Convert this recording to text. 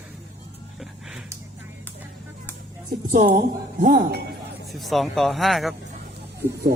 12-5 12-5ครับ 12